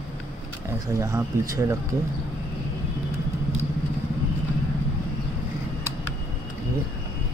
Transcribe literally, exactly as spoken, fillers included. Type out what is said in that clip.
ऐसा यहाँ पीछे रख के ये।